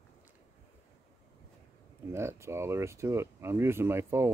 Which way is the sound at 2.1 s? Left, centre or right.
Centre.